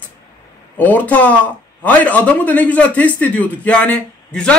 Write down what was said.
Orta. Hayır, adamı da ne güzel test ediyorduk. Yani güzel.